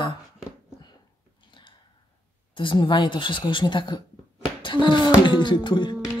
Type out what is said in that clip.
To zmywanie to wszystko już mnie tak denerwuje, irytuje.